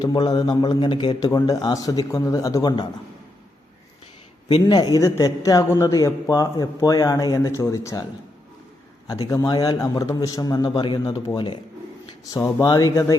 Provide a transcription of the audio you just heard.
എത്തുമ്പോൾ അത് നമ്മളിങ്ങനെ കേട്ടുകൊണ്ട് ആസ്വദിക്കുന്നത് അതുകൊണ്ടാണ്. പിന്നെ ഇത് തെറ്റാകുന്നത് എപ്പോഴാണ് എന്ന് ചോദിച്ചാൽ, അധികമായാൽ അമൃതം വിഷം എന്ന് പറയുന്നത് പോലെ സ്വാഭാവികത.